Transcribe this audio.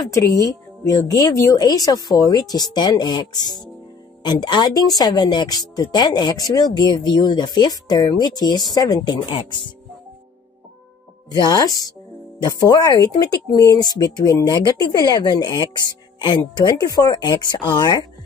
3 will give you a sub 4, which is 10x, and adding 7x to 10x will give you the fifth term, which is 17x. Thus, the four arithmetic means between negative 11x and 24x are